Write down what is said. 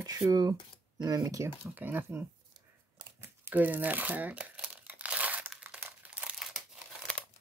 True, and Mimikyu. Okay, nothing good in that pack.